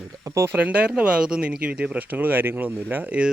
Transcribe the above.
അപ്പോൾ ഫ്രണ്ട് ടയറിന്റെ ഭാഗത്തുനിന്ന് എനിക്ക് വലിയ പ്രശ്നങ്ങളോ കാര്യങ്ങളൊന്നുമില്ല. ഇത്.